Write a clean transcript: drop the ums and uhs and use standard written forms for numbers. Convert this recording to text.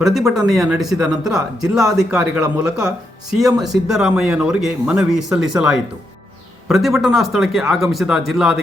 ಪ್ರತಿಭಟನೆಯ ನಡೆಸಿದ ನಂತರ ಜಿಲ್ಲಾಧಿಕಾರಿಗಳ ಮೂಲಕ ಸಿಎಂ ಸಿದ್ದರಾಮಯ್ಯನವರಿಗೆ ಮನವಿ ಸಲ್ಲಿಸಲಾಯಿತು. ಪ್ರತಿಭಟನಾ ಸ್ಥಳಕ್ಕೆ ಆಗಮಿಸಿದ.